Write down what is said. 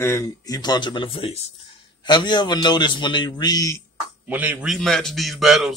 And he punched him in the face. Have you ever noticed when they rematch these battles,